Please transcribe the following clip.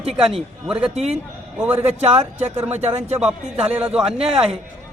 ठिकाणी वर्ग 3 व वर्ग 4च्या कर्मचाऱ्यांच्या बाबतीत झालेला जो अन्याय आहे.